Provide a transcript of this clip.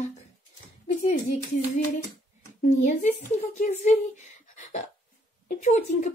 Где дикие звери? Нет здесь никаких зверей. Тетенька.